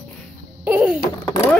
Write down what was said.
What?